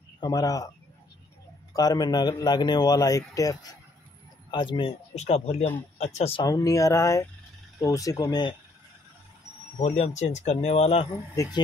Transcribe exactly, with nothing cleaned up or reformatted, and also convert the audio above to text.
हमारा कार में लगने वाला एक टेप, आज मैं उसका वॉल्यूम अच्छा साउंड नहीं आ रहा है तो उसी को मैं वॉल्यूम चेंज करने वाला हूँ। देखिए।